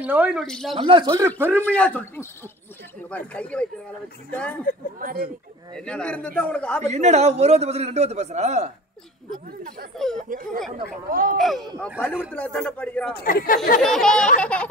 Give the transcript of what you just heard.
நோய் நொடி இல்லாம நல்லா சொல்ற, பெருமையா சொல்ற. கையை வைக்கிற வேலை வச்சுக்கிட்ட இங்க இருந்து தான் உனக்கு ஆபத்து. என்னடா ஒரு வார்த்தை பேசுற, ரெண்டு வார்த்தை பேசுறா? அவன் பள்ளிக்கூடத்துல தாண்டா படிக்கிறான்.